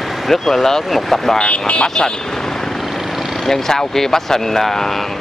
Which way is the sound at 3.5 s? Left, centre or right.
Centre.